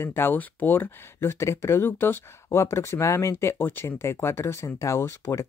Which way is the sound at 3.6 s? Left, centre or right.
Left.